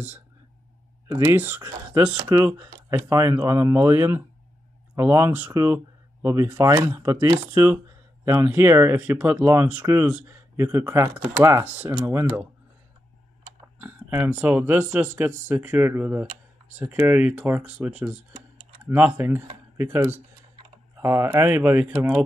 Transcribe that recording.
This screw I find on a mullion. A long screw will be fine, but these two down here, if you put long screws, you could crack the glass in the window. And so this just gets secured with a security Torx, which is nothing, because anybody can open.